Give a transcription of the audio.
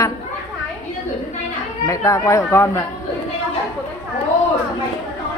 Mẹ ta quay hộ con vậy.